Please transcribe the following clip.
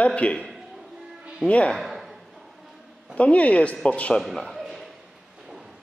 Lepiej. Nie. To nie jest potrzebne.